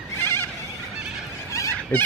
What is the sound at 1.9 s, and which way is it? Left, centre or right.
Speech, left.